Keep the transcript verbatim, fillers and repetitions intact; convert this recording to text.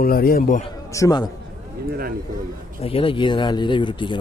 Ham bor. Tushunmadim. Генеральный qo'yilgan. Akalar, generallikda yuribdi ekan.